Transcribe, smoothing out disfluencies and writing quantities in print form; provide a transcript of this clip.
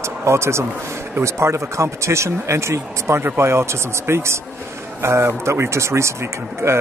Autism. It was part of a competition entry sponsored by Autism Speaks that we've just recently